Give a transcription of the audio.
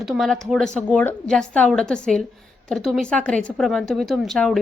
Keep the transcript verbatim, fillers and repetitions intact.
तुम्हाला थोडंसं गोड जास्त आवडत असेल तर तुम्ही साखरेचं प्रमाण तुम्ही तुमच्या आवडी.